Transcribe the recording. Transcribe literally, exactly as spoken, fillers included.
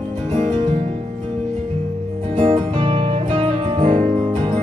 (no speech)